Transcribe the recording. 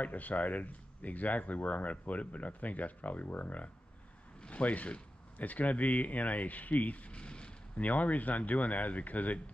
Decided exactly where I'm going to put it, but I think that's probably where I'm going to place it. It's going to be in a sheath, and the only reason I'm doing that is because it